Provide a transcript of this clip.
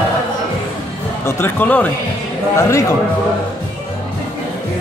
Los tres colores. ¿Está rico?